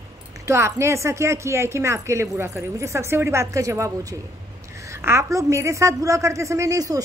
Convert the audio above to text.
तो आपने ऐसा क्या किया है कि मैं आपके लिए बुरा कर रही हूँ? मुझे सबसे बड़ी बात का जवाब वो चाहिए। आप लोग मेरे साथ बुरा करते समय नहीं सोचते।